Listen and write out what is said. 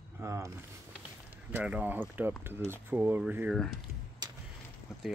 Got it all hooked up to this pool over here with the